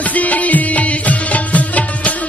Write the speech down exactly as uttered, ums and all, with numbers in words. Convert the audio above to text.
سی۔